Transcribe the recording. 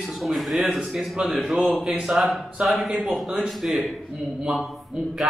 Como empresas, quem se planejou, quem sabe, sabe que é importante ter um